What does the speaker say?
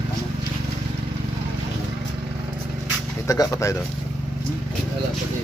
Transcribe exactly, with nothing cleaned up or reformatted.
May taga pa tayo doon. Wala pa.